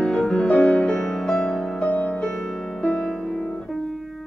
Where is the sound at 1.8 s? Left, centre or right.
Left.